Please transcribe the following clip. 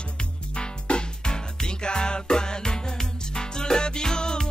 And I think I'll finally learn to love you.